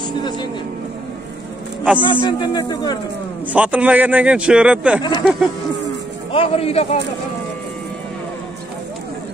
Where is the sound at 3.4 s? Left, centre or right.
Centre.